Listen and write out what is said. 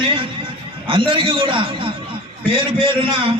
అందరికీ కూడా పేరు పేరున.